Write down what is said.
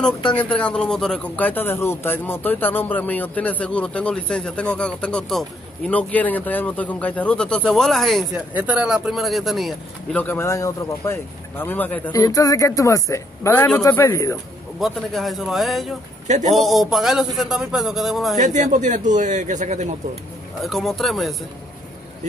No están entregando los motores con carta de ruta, el motor está a nombre mío, tiene seguro, tengo licencia, tengo cargo, tengo todo. Y no quieren entregar el motor con carta de ruta. Entonces voy a la agencia, esta era la primera que yo tenía, y lo que me dan es otro papel, la misma carta de ruta. ¿Y entonces qué tú vas a hacer? ¿Vas a dar el motor perdido? Voy a tener que dejárselo a ellos. O pagar los 60,000 pesos que debo a la agencia. ¿Qué tiempo tienes tú de que sacaste el motor? Como 3 meses.